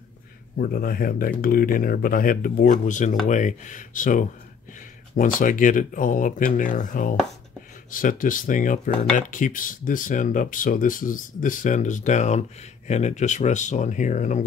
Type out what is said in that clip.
Where did I have that glued in there? But I had the board was in the way. So once I get it all up in there, I'll set this thing up here, and that keeps this end up. So this end is down, and it just rests on here. And I'm